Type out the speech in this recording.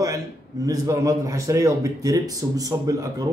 بالنسبة للأمراض الحشريه وبالتربس وبيصاب بالاكاروس.